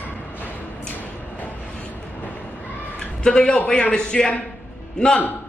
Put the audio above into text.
这个肉非常的鲜嫩。